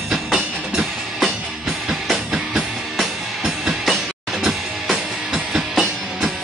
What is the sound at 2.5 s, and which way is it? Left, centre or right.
Music, centre.